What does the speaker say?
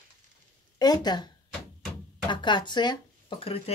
Это акация, покрытая.